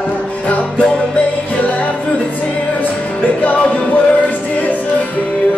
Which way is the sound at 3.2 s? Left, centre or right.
Left.